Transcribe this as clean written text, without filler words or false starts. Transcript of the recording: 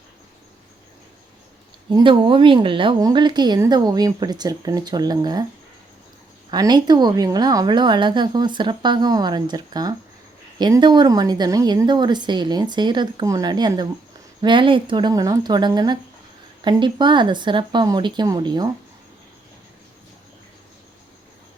இந்த ஓவியங்களில் உங்களுக்கு எந்த ஓவியம் பிடிச்சிருக்குன்னு சொல்லுங்கள். அனைத்து ஓவியங்களும் அவ்வளோ அழகாகவும் சிறப்பாகவும் வரைஞ்சிருக்கான். எந்த ஒரு மனிதனும் எந்த ஒரு செயலையும் செய்கிறதுக்கு முன்னாடி அந்த வேலையை தொடங்கணும். தொடங்கினா கண்டிப்பாக அதை சிறப்பாக முடிக்க முடியும்.